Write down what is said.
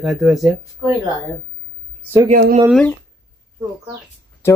દેખાતું હશે. કોઈ લાયો? શું કહેવું મમ્મી? ચોખા.